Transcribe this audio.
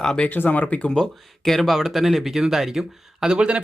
അപേക്ഷ സമർപ്പിക്കുമ്പോൾ കയറുമ്പോൾ അവിടെ തന്നെ ലഭിക്കുന്നതായിരിക്കും. അതുപോലെ തന്നെ.